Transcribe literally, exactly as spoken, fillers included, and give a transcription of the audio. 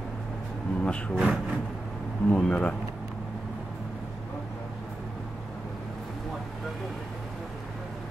нашего номера.